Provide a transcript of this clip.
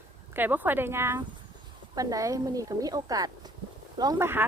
ไก่บ่ค่อยได้ย่าง ปานใดมื้อนี้ก็มีโอกาส ลองไปหา